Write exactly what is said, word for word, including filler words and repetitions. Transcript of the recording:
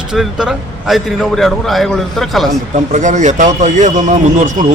ಇರ್ತಾರೆ, ಆಯ್ತು, ಇನ್ನೊಬ್ರು ಎರಡು ಮೂರು ಆಯಗಳು ಇರ್ತಾರೆ, ಖಲಾಸ್. ತಮ್ಮ ಪ್ರಕಾರ ಯಥಾವತ್ತಾಗಿ ಅದನ್ನ ಮುಂದುವರ್ಸ್ಕೊಂಡು.